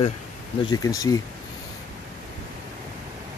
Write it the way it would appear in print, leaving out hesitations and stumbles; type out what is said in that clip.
As you can see.